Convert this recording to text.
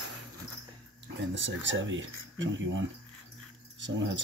Man, this egg's heavy. Chunky one. Someone had